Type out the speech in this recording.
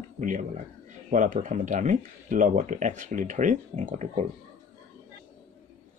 উলিয়াব লাগে। ব'লা, প্ৰথমতে আমি লবটো এক্স বুলি ধৰি অংকটো কৰোঁ।